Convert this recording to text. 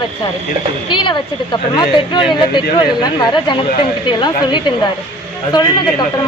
வச்சாரு. கீழே வச்சதுக்கு அப்புறமா பெட்ரோல் இல்லை பெட்ரோல் இல்லைன்னு வர ஜனத்துக்கிட்ட எல்லாம் சொல்லிட்டு இருந்தாரு. சொன்னதுக்கு அப்புறமா.